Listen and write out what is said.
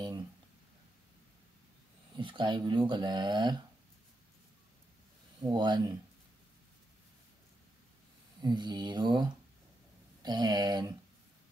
Sky blue color 1 0 10.